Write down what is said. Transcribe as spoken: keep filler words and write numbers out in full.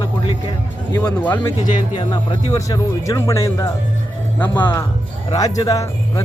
ಕೊಡಲಿಕ್ಕೆ ಈ ಒಂದು ವಾಲ್ಮೀಕಿ ಜಯಂತಿಯನ್ನು ಪ್ರತಿ ವರ್ಷವೂ ವಿಜೃಂಭಣೆಯಿಂದ ನಮ್ಮ ರಾಜ್ಯದ.